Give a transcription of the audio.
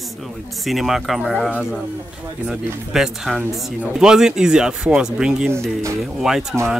With cinema cameras and the best hands. It wasn't easy at first bringing the white man.